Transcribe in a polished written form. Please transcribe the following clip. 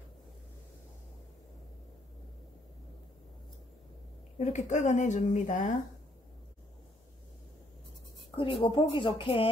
이렇게 긁어내 줍니다. 그리고 보기 좋게.